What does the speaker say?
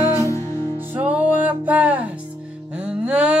So I passed another.